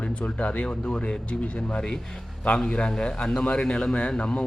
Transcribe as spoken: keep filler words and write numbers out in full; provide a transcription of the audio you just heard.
அப்படின்னு சொல்லிட்டு அதே வந்து ஒரு எக்ஸிபிஷன் மாதிரி காமிக்கிறாங்க. அந்த மாதிரி நிலமை நம்ம.